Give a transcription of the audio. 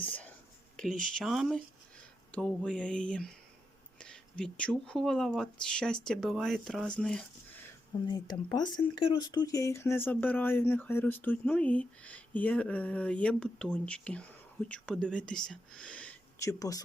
З кліщами. Довго я її відчухувала. От щастя буває разне. У неї там пасинки ростуть, я їх не забираю, нехай ростуть. Ну і є бутончики. Хочу подивитися, чи.